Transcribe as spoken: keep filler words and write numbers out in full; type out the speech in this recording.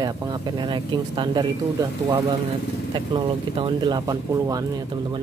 Ya, pengapian R X King standar itu udah tua banget, teknologi tahun delapan puluhan ya teman-teman.